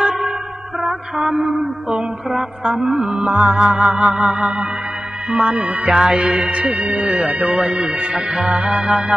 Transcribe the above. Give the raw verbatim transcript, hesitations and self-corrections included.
พระธรรมองค์พระสัมมา มั่นใจเชื่อด้วยศรัทธา